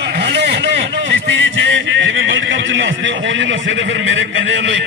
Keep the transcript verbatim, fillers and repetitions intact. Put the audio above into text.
ہیلو چشتی جی، جے جیویں ورلڈ کپ چ نسدے انجھ نسے تے فیر میرے کلے ولوں۔